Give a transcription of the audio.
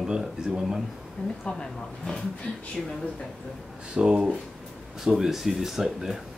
Is it 1 month? Let me call my mom. She remembers better. So we'll see this side there.